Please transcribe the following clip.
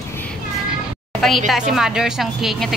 Pangita si mother sang cake nga.